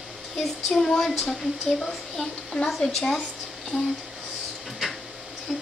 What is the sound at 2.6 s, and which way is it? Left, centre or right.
Speech, centre.